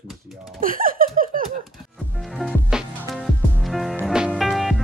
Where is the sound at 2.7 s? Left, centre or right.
Right.